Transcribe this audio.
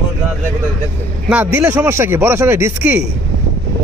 না দিলে সমস্যা কি? বড় সঙ্গে রিস্কি।